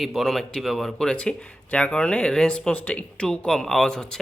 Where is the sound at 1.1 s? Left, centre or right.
Centre.